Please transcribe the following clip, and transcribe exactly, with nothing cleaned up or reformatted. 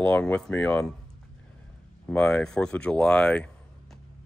Along with me on my fourth of July.